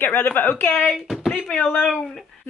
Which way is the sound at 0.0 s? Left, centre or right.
Left.